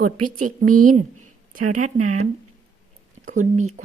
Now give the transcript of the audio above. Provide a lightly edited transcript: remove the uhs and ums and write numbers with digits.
ฎพิจิกมีน ชาวธาตุน้ำ คุณมี